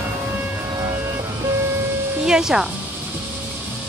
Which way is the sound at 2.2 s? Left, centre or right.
Centre.